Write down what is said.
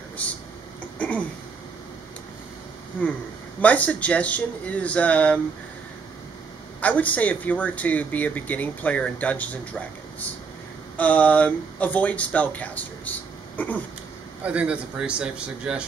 My suggestion is, I would say if you were to be a beginning player in Dungeons and Dragons, avoid spellcasters. I think that's a pretty safe suggestion.